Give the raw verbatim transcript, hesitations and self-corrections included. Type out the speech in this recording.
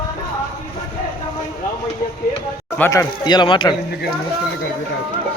మాట్లాడు, ఇలా మాట్లాడు.